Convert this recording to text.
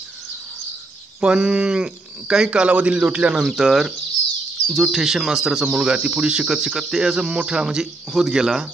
पण काही कालावधी लोटल्यानंतर जो स्टेशन मास्तराचा मुलगा ती पुढे शिकत शिकत ते असं मोठा म्हणजे होत गेला.